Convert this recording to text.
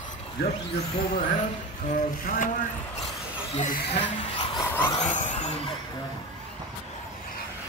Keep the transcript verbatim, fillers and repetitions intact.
Justin just pulled ahead of Tyler with a ten five forty-seven.